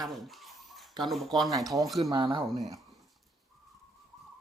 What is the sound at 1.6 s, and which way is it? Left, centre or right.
Speech, centre.